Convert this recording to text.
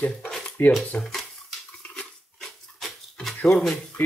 Перца. Черный.